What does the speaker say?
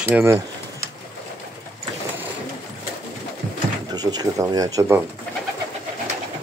Ciśniemy. Troszeczkę tam nie trzeba.